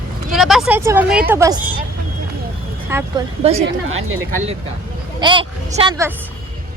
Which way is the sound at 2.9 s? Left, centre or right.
Centre.